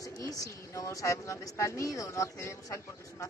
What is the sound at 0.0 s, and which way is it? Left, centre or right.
Speech, left.